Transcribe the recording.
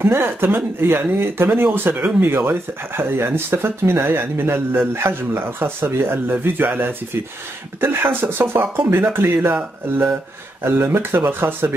يعني 78 ميجا بايت، يعني استفدت منها يعني من الحجم الخاص بالفيديو على هاتفي. بالتالي سوف أقوم بنقله إلى المكتبة الخاصة.